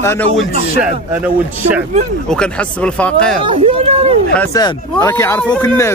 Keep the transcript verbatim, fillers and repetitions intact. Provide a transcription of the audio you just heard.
أنا ولد الشعب، أنا ولد الشعب وكنحس بالفقير. حسن راه كيعرفوك الناس.